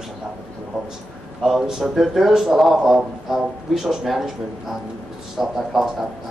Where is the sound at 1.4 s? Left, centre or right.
Centre.